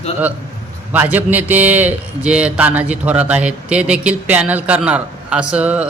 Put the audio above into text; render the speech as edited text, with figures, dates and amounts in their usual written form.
भाजप नेते जे तानाजी थोरात आहेत ते देखील पॅनल करणार असं.